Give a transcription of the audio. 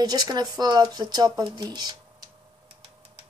You're just going to fill up the top of these.